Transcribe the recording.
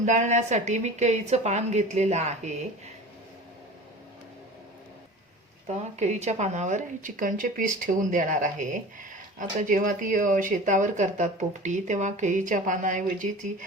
गुंडाळण्यासाठी मी केळीचं पान घेतलेलं आहे. आता केळीच्या पानावर चिकनचे पीस ठेवून देणार आहे. आता जेव्हा ती शेतावर करतात पोपटी, तेव्हा केळीच्या पानाऐवजी ती.